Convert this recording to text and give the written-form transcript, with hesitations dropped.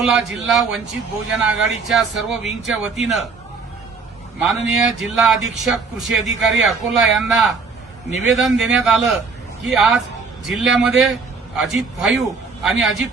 अकोला जिल्हा वंचित बहुजन आघाडीच्या सर्व विंगच्या वतीनं माननीय जिल्हा अधीक्षक कृषी अधिकारी अकोला यांना निवेदन देण्यात आलं की आज जिल्ह्यामध्ये अजित फायू आणि अजित.